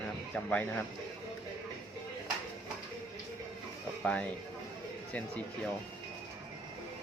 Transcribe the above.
นะครับจำไว้นะครับ ต่อไป เส้นสีเขียว